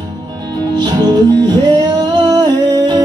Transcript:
白い部屋へ。